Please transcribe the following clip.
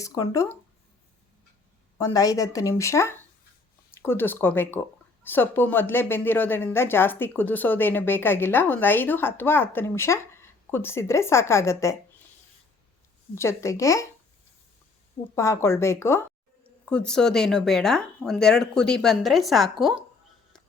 ಕೊಂಡು ಒಂದು 5-10 ನಿಮಿಷ ಕುದಿಸ್ಕೋಬೇಕು. ಸೊಪ್ಪು ಮೊದಲೇ ಬೆಂದಿರೋದ್ರಿಂದ ಜಾಸ್ತಿ ಕುದಿಸೋದೇನು ಬೇಕಾಗಿಲ್ಲ. ಒಂದು 5 ಅಥವಾ 10 ನಿಮಿಷ ಕುದಿಸಿದ್ರೆ ಸಾಕಾಗತ್ತೆ. ಜೊತೆಗೆ ಉಪ್ಪು ಹಾಕ್ಕೊಳ್ಬೇಕು. ಕುದಿಸೋದೇನು ಬೇಡ, ಒಂದೆರಡು ಕುದಿ ಬಂದರೆ ಸಾಕು.